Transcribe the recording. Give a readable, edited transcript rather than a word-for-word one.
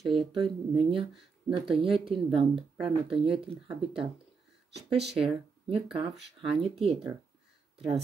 Që jetojnë në të njëjtin vend, pra në të njëjtin habitat. Shpeshherë, një kafshë ha një tjetër.